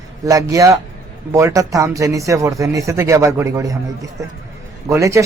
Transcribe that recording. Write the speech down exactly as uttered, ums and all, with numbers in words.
লাগিয়া বলটা থামছে, নিচে পড়ছে, নিচে থেকে আবার গড়ি গড়ি হামাই গেছে। গোলে।